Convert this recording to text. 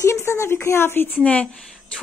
Bakayım sana bir kıyafetine.